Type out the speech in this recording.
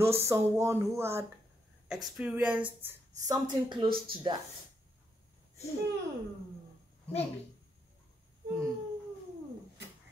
Know someone who had experienced something close to that? Maybe.